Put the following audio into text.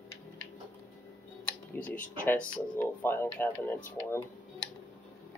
Use these chests as little filing cabinets for them.